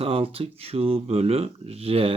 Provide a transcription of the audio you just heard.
6Q bölü R.